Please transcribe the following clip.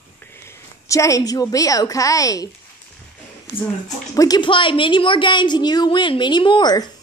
James, you will be okay. We can play many more games and you will win many more.